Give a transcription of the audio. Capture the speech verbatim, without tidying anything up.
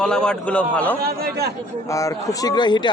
তলাবাটগুলো ভালো। আর খুব শীঘ্রই হিটে।